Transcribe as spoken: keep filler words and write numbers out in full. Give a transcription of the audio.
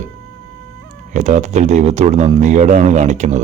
യഥാർത്ഥത്തിൽ ദൈവത്തോട് നന്ദികേടാണ് കാണിക്കുന്നത്.